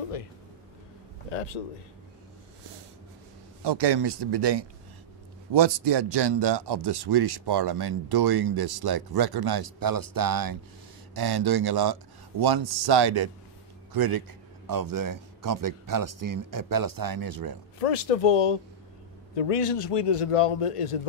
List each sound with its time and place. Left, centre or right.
1.3 s a man's voice: left
3.6 s speech: right
17.7 s a man's voice: left